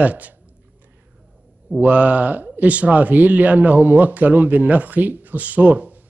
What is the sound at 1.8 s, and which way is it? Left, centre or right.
Speech, right.